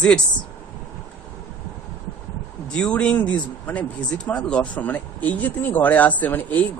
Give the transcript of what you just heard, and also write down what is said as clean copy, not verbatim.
Visits during this, মানে visit মানে তো দর্শন, মানে এই যে তিনি ঘরে আসছেন, মানে এই।